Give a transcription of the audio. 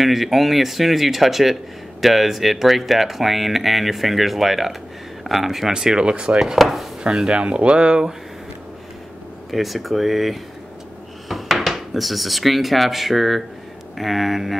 Only as soon as you touch it does it break that plane and your fingers light up. If you want to see what it looks like from down below, basically this is the screen capture, and